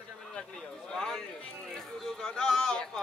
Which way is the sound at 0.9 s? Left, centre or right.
Centre.